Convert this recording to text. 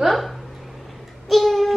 띵.